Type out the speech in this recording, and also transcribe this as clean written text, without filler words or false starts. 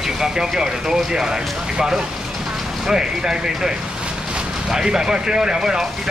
上工表表就多少来100路，对，一单一对，来100块，最后两位喽。